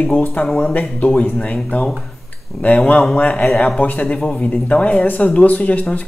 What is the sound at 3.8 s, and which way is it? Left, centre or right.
Speech, left.